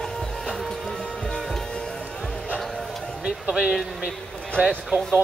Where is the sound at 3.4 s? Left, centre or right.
Centre.